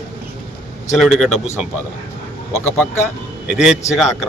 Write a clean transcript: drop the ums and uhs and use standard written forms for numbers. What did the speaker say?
చిలవిడిగా డబ్బు సంపాదన, ఒక పక్క యథేచ్ఛగా అక్రమ.